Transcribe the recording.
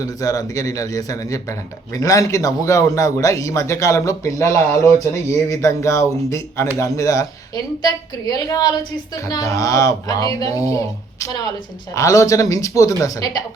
Sir, అందుకే నేను అలా చేశానని చెప్పాడంట. వినడానికి నవ్వుగా ఉన్నా కూడా ఈ మధ్య కాలంలో పిల్లల ఆలోచన ఏ విధంగా ఉంది అనే దాని మీద ఎంత క్రియల్ గా ఆలోచిస్తున్నారు కదా, అనే దానికి వామ్మో. మనం ఆలోచించాలి. ఆలోచన మించిపోతుంది అసలు. అంటే.